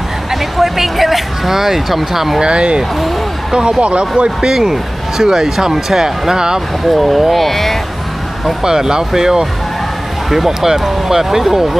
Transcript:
อันนี้กล้วยปิ้งใช่ไหม ใช่ฉ่ำๆไง ก็เขาบอกแล้วกล้วยปิ้งเฉื่อยฉ่ำแฉะนะครับโอ้โห ต้องเปิดแล้วฟิลบอกเปิดไม่ถูก